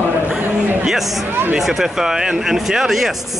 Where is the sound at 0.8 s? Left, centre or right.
Centre.